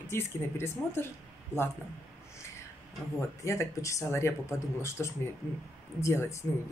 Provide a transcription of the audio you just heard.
Диски на пересмотр платно. Вот. Я так почесала репу, подумала, что ж мне делать. Ну,